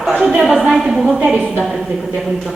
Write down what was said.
Що треба, знаєте, бухгалтерію сюди прикликати, як вони.